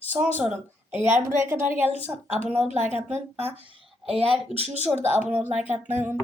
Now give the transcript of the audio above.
Son sorum. Eğer buraya kadar geldiysen abone olup like atmayı unutma. Eğer üçüncü soruda abone olup like atmayı unutma.